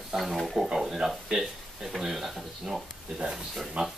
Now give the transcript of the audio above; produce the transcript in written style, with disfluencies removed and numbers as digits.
効果を狙って、このような形のデザインにしております。